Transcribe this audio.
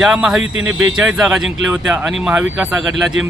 या महायुतीने 42 जागा जिंकल्या होत्या आणि महाविकास आघाडीला जे.